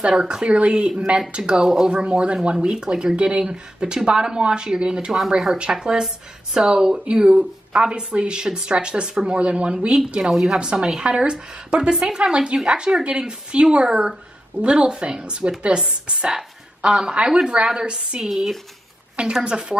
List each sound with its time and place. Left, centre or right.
0.1 s speech: right
10.3 s speech: centre
10.6 s speech: right
18.3 s speech: centre
19.4 s speech: right